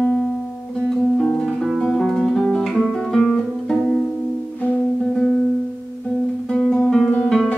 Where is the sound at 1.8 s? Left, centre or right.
Centre.